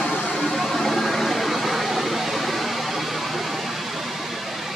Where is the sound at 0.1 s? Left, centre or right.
Left.